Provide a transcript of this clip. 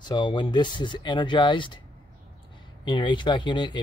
So when this is energized in your HVAC unit, it